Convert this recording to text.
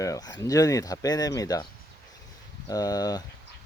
완전히 다 빼냅니다.